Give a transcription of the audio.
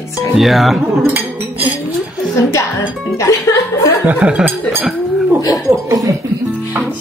Yeah. 很赶，很赶。